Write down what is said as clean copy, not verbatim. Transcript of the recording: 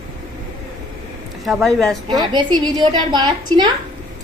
সবাই ব্যস্ত। হ্যাঁ, বেশি ভিডিওটা আর বাড়াচ্ছি না।